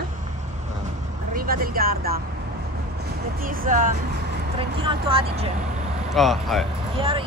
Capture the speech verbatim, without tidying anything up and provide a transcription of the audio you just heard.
Riva del Garda. That is um, Trentino Alto Adige. あ、はい。 Here.